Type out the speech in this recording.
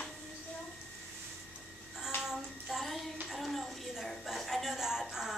Used at all? That I don't know either, but I know that.